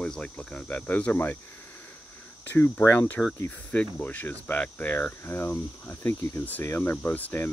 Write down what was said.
Always like looking at that. Those are my two brown turkey fig bushes back there. I think you can see them. They're both standing.